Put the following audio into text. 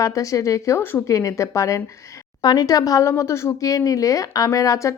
বাতাসে রেখেও শুকিয়ে নিতে পারেন। পানিটা ভালো মতো শুকিয়ে নিলে আমের আচার।